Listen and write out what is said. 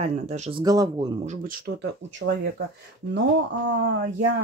Даже с головой, может быть, что-то у человека. Но я